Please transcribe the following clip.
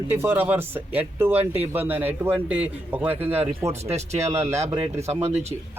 24 hours ఎటువంటి ఇబ్బంది అయినా, ఎటువంటి ఒక రకంగా రిపోర్ట్స్ టెస్ట్ చేయాలా, ల్యాబొరేటరీ సంబంధించి.